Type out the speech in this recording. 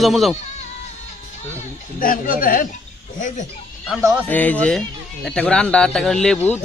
যাও। এই যে একটা করে আন্ডা, একটা করে লেবু।